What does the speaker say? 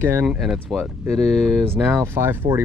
In, and it's what? It is now 5:41.